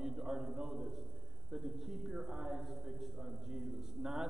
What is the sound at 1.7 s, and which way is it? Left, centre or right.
A man's voice, centre.